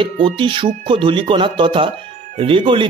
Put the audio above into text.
অতি সূক্ষ্ম ধূলিকণা তথা রেগোলিথ।